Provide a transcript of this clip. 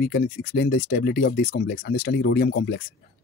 We can explain the stability of this complex. Understanding rhodium complex.